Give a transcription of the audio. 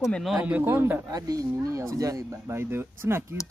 Umenona, umekonda. Hadi nini ya unyoi bana. By the way, sina kitu.